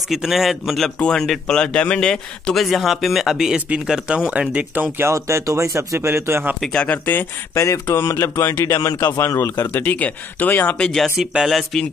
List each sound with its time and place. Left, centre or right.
0.1 s a man's voice: centre
0.9 s a man's voice: centre
4.9 s speech: right
6.7 s speech: centre
7.5 s speech: left
9.7 s speech: left
10.8 s a man's voice: centre